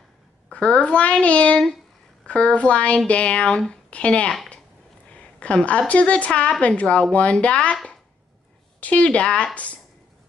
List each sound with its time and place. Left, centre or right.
0.5 s speech: left
8.8 s speech: left